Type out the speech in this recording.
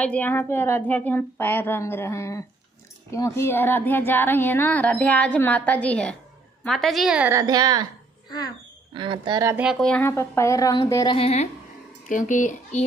आज यहाँ पे आराध्या के हम पैर रंग रहे हैं, क्योंकि आराध्या जा रही है ना। आराध्या आज माता जी है, माता जी है आराध्या। हाँ। हाँ, तो आराध्या को यहाँ पर पैर रंग दे रहे हैं, क्योंकि।